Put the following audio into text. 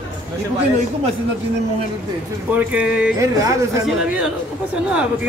¿Y por qué no? ¿Y cómo así no tiene mujer usted? Porque es raro, así es la vida, no pasa nada. Porque